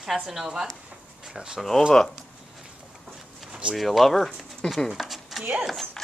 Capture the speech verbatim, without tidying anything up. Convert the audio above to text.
Casanova. Casanova. We a lover? He is.